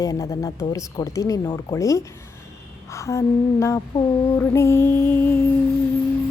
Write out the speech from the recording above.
ಅನ್ನೋದನ್ನು ತೋರಿಸ್ಕೊಡ್ತೀನಿ, ನೋಡ್ಕೊಳ್ಳಿ. ಅನ್ನಪೂರ್ಣಿ.